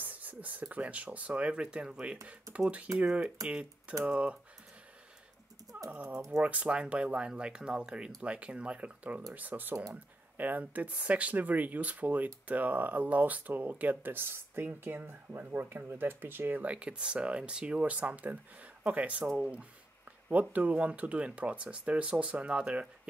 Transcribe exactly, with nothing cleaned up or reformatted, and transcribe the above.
Sequential. So everything we put here, it uh, uh, works line by line, like an algorithm, like in microcontrollers, so so on. And it's actually very useful. It uh, allows to get this thinking when working with F P G A, like it's uh, M C U or something. Okay, so what do we want to do in process? There is also another